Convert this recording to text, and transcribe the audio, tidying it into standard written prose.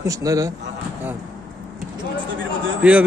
Uşunda elə. Hə. Bir.